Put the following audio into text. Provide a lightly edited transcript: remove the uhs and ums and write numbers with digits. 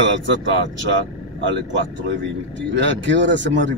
All'Alzataccia alle 4:20. A che ora siamo arrivati?